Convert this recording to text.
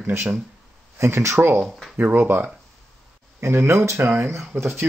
Recognition and control your robot. And in no time, with a few